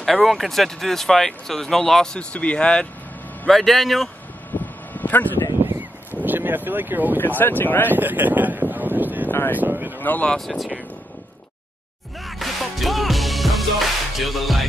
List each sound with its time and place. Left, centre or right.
0.0 s speech: centre
4.5 s vehicle: left
5.7 s a sound: right
7.2 s speech: left
7.9 s a sound: right
9.3 s speech: left
9.6 s a sound: right
9.9 s speech: left
10.2 s speech: centre
12.3 s music: centre